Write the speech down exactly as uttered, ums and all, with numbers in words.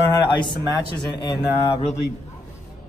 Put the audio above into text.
Learn how to ice some matches and, and uh, really.